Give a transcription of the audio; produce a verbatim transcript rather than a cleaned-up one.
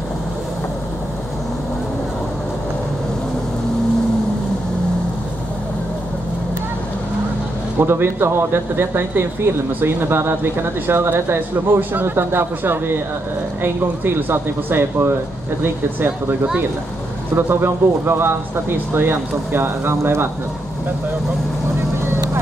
Och då vi inte har detta, detta är inte en film, så innebär det att vi kan inte köra detta i slow motion, utan därför kör vi en gång till så att ni får se på ett riktigt sätt hur det går till. Så då tar vi ombord våra statister igen som ska ramla i vattnet. Vänta, Jakob.